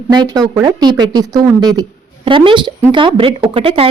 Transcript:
నైట్లో కూడా టీ పెట్టిస్తూ ఉండేది. రమేష్ ఇంకా బ్రెడ్ ఒక్కటే తయారు.